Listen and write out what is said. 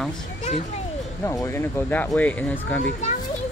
See? No, we're gonna go that way and it's gonna be.